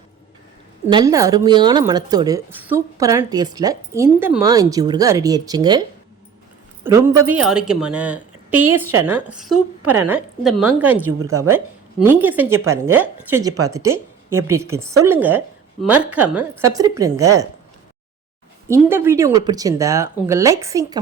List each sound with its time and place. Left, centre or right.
0.9 s a woman's voice: centre
6.8 s a woman's voice: centre
9.8 s a woman's voice: right
10.1 s a woman's voice: centre
18.7 s a woman's voice: centre